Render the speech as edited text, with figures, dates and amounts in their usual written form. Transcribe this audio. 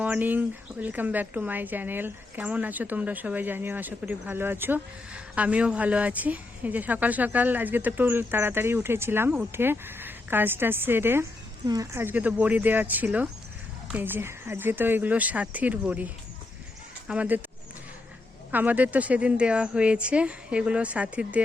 Morning, welcome back to my channel. কেমন আছো তোমরা সবাই জানিও, আশা করি ভালো আছো। আমিও ভালো আছি। এই যে সকাল সকাল আজকে তো একটু তাড়াতাড়ি উঠেছিলাম, উঠে কাজটা সেরে আজকে তো বড়ি দেওয়া ছিল। এই যে আজকে তো এগুলো সাথীর বড়ি, আমাদের তো সেদিন দেওয়া হয়েছে, এগুলো সাথীর।